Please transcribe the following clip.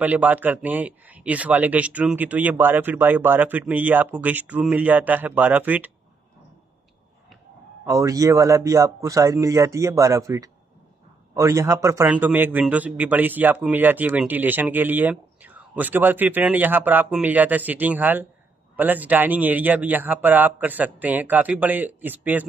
पहले बात करते हैं इस वाले गेस्ट रूम की। तो ये 12 feet by 12 feet में ये आपको गेस्ट रूम मिल जाता है 12 फीट, और ये वाला भी आपको साइज मिल जाती है 12 फीट। और यहाँ पर फ्रंट में एक विंडो भी बड़ी सी आपको मिल जाती है वेंटिलेशन के लिए। उसके बाद फिर फ्रेंड यहाँ पर आपको मिल जाता है sitting hall plus dining area भी यहाँ पर आप कर सकते हैं, काफ़ी बड़े स्पेस।